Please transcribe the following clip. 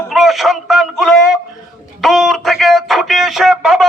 সন্তানগুলো দূর থেকে ছুটে এসে বাবা।